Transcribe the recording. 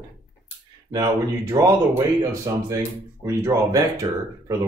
Now, when you draw the weight of something, when you draw a vector for the